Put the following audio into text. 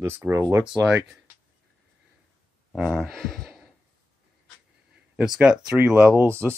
This grill looks like. It's got three levels. This